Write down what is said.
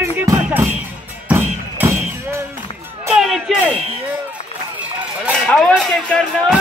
¿Qué pasa? ¡Dale, che! ¡Aguante el carnaval!